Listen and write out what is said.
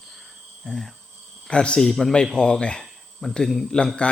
ธาตุสี่มันไม่พอไง มันถึงร่างกาย